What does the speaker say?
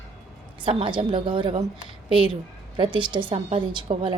సమాజంలో గౌరవం, పేరు, ప్రతిష్ట సంపాదించుకోవాలంటే.